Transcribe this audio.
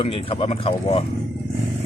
บิ่งอีกครับว่ามันเข้าบ่